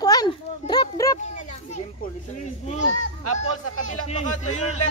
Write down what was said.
Kuan, drop, drop. Apple sa kabila pa ka to your left.